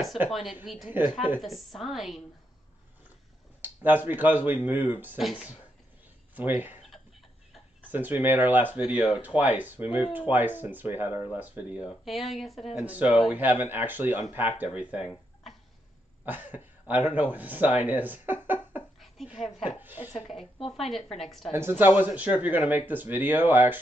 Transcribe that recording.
Disappointed we didn't have the sign. That's because we moved since we made our last video twice. We moved twice since we had our last video. Yeah, I guess it has been And so we twice. haven't actually unpacked everything. I don't know where the sign is. I think I've had, it's okay. We'll find it for next time. And since I wasn't sure if you're going to make this video, I actually